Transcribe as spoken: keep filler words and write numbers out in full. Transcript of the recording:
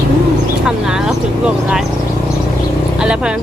ทำนาแล้วถึงลมได้ อะไรพอ